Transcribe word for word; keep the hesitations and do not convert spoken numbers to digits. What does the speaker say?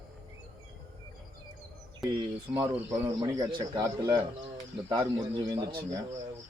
சுமார் ஒரு பதினோரு மணிக்கு அடித்த காற்றுல இந்த தார் முறிஞ்சு விழுந்துடுச்சுங்க.